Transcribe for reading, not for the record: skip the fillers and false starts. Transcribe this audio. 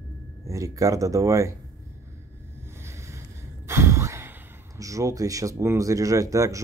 Рикардо, давай. Желтый, сейчас будем заряжать. Так,